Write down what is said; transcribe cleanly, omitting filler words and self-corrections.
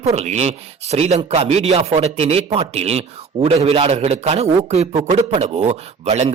பொருளில் ஸ்ரீலங்கா மீடியா போரத்தின் ஏற்பாட்டில் ஊடகவியலாளர்களுக்கான ஊக்குவிப்பு கொடுப்பனவு வழங்க.